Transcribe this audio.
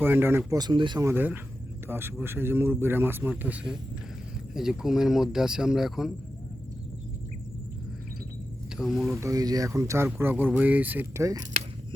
Point অনেক পছন্দ হয়েছে আমাদের। তো আশেপাশে এই যে মুরব্বীরা মাছ মারতেছে, এই যে কুমের মধ্যে আছে আমরা এখন। তো মূলত এই যে এখন চার কুড়া করবো এই সাইডটায়।